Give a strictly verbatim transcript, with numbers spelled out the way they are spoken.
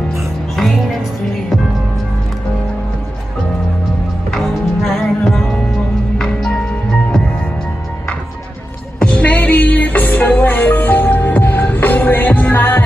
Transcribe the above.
Dreaming to you all night long. Maybe it's the way you in my.